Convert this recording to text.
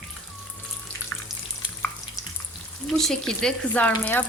Bu şekilde kızarmaya